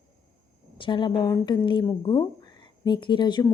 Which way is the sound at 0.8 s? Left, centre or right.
Centre.